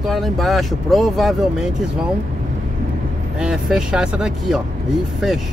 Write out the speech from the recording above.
Lá embaixo, provavelmente eles vão fechar essa daqui, ó. E fechar.